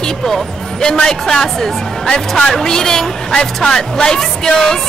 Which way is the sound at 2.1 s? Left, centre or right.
Left.